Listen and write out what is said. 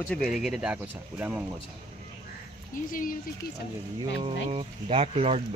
चाहिँ भेरिगेटेड आएको छ, पुरा महँगो छ। यो चाहिँ के छ? हजुर, यो डार्क लर्ड।